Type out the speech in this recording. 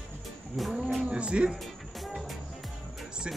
You see it?